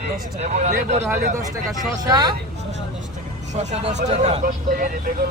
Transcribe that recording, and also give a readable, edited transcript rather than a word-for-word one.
লেবুর হালি 10 টাকা। শশা? শশা 10 টাকা।